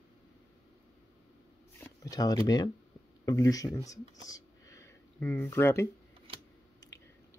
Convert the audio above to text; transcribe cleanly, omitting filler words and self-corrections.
Vitality Band, Evolution Incense, Grabby.